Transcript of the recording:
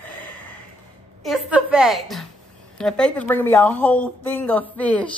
It's the fact that Faith is bringing me a whole thing of fish.